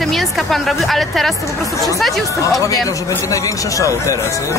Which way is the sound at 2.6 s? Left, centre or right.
Left.